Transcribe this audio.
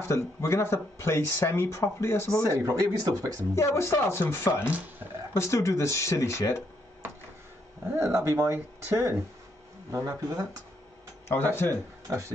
We're gonna have to play semi-properly, I suppose. Semi-properly. We can still pick some. Yeah, we'll still have some fun. We'll still do this silly shit. That'll be my turn. I'm happy with that. Oh, was that turn? Actually.